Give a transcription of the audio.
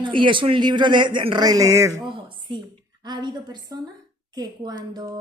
Y es un libro de releer. Ojo, sí. Ha habido personas que cuando